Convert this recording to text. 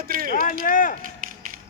Даня!